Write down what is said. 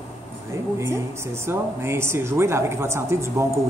Oui, c'est ça. Mais c'est jouer avec votre santé du bon côté.